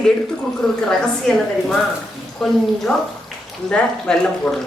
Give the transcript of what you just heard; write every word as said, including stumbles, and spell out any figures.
எடுத்து கொடுக்குறதுக்கு ரகசியம் என்ன தெரியுமா? கொஞ்சம் இந்த வெல்லம் போடுறது.